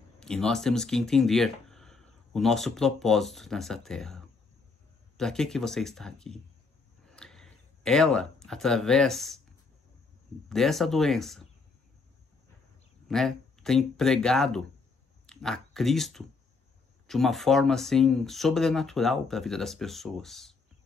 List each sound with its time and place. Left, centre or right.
0.2 s speech: centre
7.1 s a sound: centre
10.5 s speech: centre
13.1 s speech: centre